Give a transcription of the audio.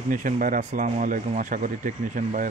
Technician ভাইয়ের আসসালামু আলাইকুম। আশা করি টেকনিশিয়ান ভাইয়ের।